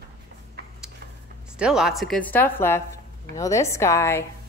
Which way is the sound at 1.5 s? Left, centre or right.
Centre.